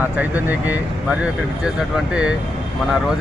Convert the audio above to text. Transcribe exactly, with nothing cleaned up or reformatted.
చైతన్యకి మరియు ఇక్కడ విచ్చేసినటువంటి మన రోజు.